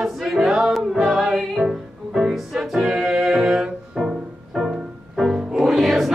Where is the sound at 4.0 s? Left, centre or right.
Centre.